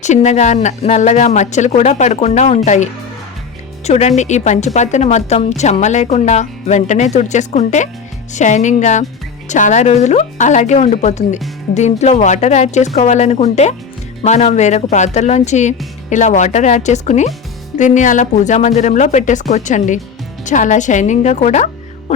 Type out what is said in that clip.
చిన్నగా నల్లగా మచ్చలు కూడా పడకుండా ఉంటాయి. చూడండి, ఈ పంచపాత్రను మొత్తం చెమ్మ లేకుండా వెంటనే తుడిచేసుకుంటే షైనింగ్గా చాలా రోజులు అలాగే ఉండిపోతుంది. దీంట్లో వాటర్ యాడ్ చేసుకోవాలనుకుంటే మనం వేరొక పాత్రలోంచి ఇలా వాటర్ యాడ్ చేసుకుని దీన్ని అలా పూజా మందిరంలో పెట్టేసుకోవచ్చండి. చాలా షైనింగ్గా కూడా.